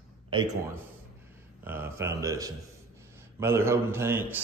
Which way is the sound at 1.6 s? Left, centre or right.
Centre.